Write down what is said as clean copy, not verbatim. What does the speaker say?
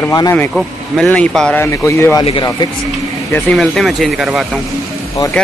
करवाना है मेरे को, मिल नहीं पा रहा है मेरे को ये वाले ग्राफिक्स, जैसे ही मिलते हैं मैं चेंज करवाता हूँ। और क्या।